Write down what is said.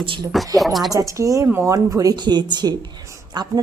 ছিল। রাজ আজকে মন ভরে খেয়েছে। আপনার।